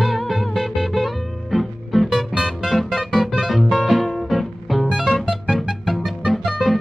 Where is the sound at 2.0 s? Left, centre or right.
Centre.